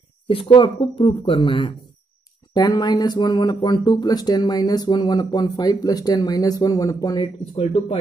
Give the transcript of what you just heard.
इसको आपको proof करना है। Tan minus 1 1 upon 2 plus tan minus 1 1 upon 5 plus tan minus 1 1 upon 8 equal to pi.